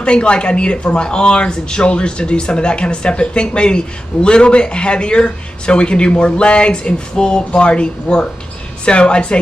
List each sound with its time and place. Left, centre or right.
0.0 s speech: left